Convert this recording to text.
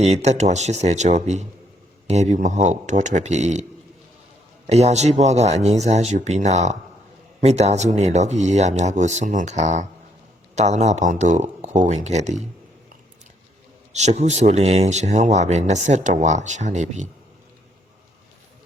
သည်သက်တော်80ကျော်ပြီးငယ်ဖြူမဟုတ်တောထွက်ဖြစ်၏။အရာရှိဘဝကအငြိမ်းစားယူပြီးနောက်မိသားစုနှင့်လောကီရေးရာများကိုစွန့်လွှတ်ကာသာသနာဘောင်သို့ခိုးဝင်ခဲ့သည်။ယခုဆိုလျှင်ရဟန်းဝါပင်21ဝါရနေပြီ။